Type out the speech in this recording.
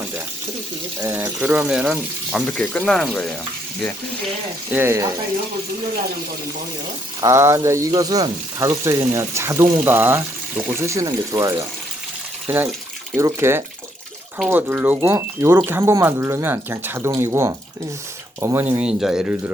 돼. 그러지. 예, 그러면은 완벽하게 끝나는 거예요. 이게 근데 예. 아까 이거 눌러라는 거는 뭐요? 아, 이제 이것은 가급적이면 자동으로 놓고 쓰시는 게 좋아요. 그냥 이렇게 파워 누르고 요렇게 한 번만 누르면 그냥 자동이고 어머님이 이제 예를 들어.